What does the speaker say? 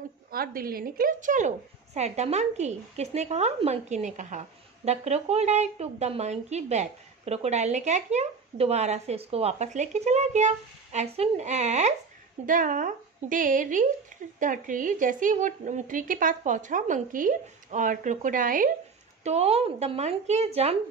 और दिल लेने के लिए चलो। Said the monkey. किसने कहा? मंकी ने कहा। The crocodile took the monkey back. Crocodile ने क्या किया? दोबारा से उसको वापस लेके चला गया। As soon as they reach the tree, जैसे ही वो ट्री के पास पहुंचा मंकी और क्रोकोडाइल, तो the monkey jump.